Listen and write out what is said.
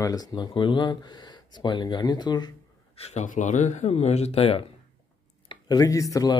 Chiroylisidan qo'yilgan, спальный garnitur, shkaflari hamma o'zi tayyor. Registrlar.